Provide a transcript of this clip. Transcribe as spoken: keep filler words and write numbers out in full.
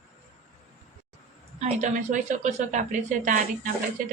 અહીં તમે જોઈ શકો છો કે આપણે છે તો આ રીતના આપણે છે.